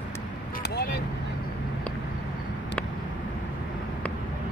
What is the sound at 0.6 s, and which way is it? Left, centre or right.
Vehicle, left.